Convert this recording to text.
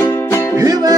Hyvä.